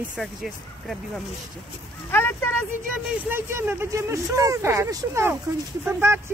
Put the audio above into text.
Miejscach, gdzie grabiłam liście. Ale teraz idziemy i znajdziemy, będziemy szukać. Będziemy szukać. No, zobaczcie.